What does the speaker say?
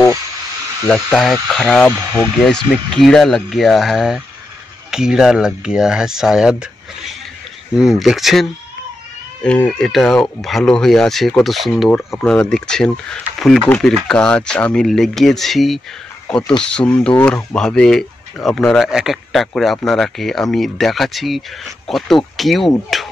लगता है खराब हो गया, इसमें कीड़ा लग गया है, कीड़ा लग गया है शायद। দেখছেন, এটা ভালো হয়ে আছে, কত সুন্দর। আপনারা দেখছেন ফুলকপির গাছ আমি লাগিয়েছি, কত সুন্দরভাবে। আপনারা এক একটা করে আপনারাকে আমি দেখাচ্ছি, কত কিউট।